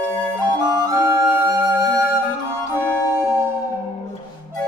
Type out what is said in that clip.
(no speech)